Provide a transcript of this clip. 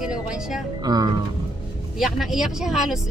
Kinukan siya. Ah. Iyak na iyak siya halos.